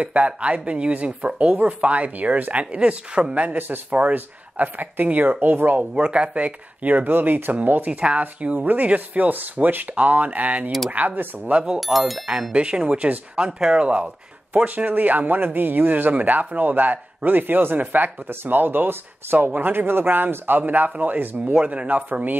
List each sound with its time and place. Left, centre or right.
0.0 s speech: right
2.6 s speech: right
3.5 s speech: right
5.9 s speech: centre
11.8 s speech: centre
12.5 s speech: right